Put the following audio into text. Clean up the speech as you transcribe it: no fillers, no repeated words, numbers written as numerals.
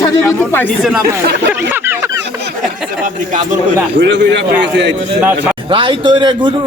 ঘুরে ঘুরে আপনার কাছে আইতেছে। রাই তৈরে।